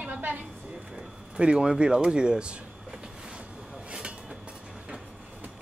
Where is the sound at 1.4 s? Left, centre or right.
Centre.